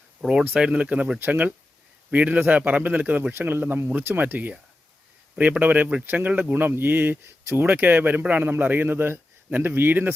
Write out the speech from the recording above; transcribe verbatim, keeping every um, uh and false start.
Road സൈഡിൽ നിൽക്കുന്ന വൃക്ഷങ്ങൾ, വീടിന്റെ സ- പറമ്പിൽ നിൽക്കുന്ന വൃക്ഷങ്ങളെല്ലാം നാം മുറിച്ചു മാറ്റുകയാണ്. പ്രിയപ്പെട്ടവരെ, വൃക്ഷങ്ങളുടെ ഗുണം ഈ ചൂടൊക്കെ വരുമ്പോഴാണ് നമ്മൾ അറിയുന്നത്. എന്റെ വീടിന്റെ.